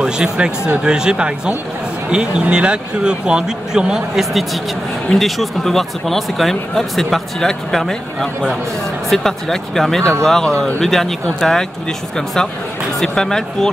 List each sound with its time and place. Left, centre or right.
0.0 s speech: centre
13.0 s speech: centre